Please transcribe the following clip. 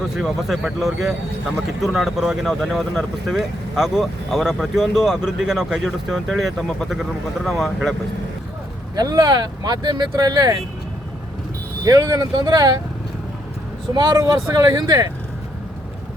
ಶ್ರೀ ಬಾಬಾ ಸಾಹೇಬ್ ಪಾಟೀಲ್ ಅವರಿಗೆ ನಮ್ಮ ಕಿತ್ತೂರು ನಾಡು ಪರವಾಗಿ ನಾವು ಧನ್ಯವಾದವನ್ನು ಅರ್ಪಿಸ್ತೇವೆ ಹಾಗೂ ಅವರ ಪ್ರತಿಯೊಂದು ಅಭಿವೃದ್ಧಿಗೆ ನಾವು ಕೈ ಜೋಡಿಸ್ತೇವೆ ಅಂತೇಳಿ ತಮ್ಮ ಪತ್ರಕರ್ತರ ಮುಖಾಂತರ ನಾವು ಹೇಳಕ್ ಬಯಸ್ತೇವೆ. ಎಲ್ಲ ಮಾಧ್ಯಮ ಮಿತ್ರರಲ್ಲಿ ಹೇಳುವುದೇನಂತಂದ್ರೆ, ಸುಮಾರು ವರ್ಷಗಳ ಹಿಂದೆ.